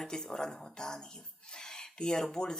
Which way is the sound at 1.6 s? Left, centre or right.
Centre.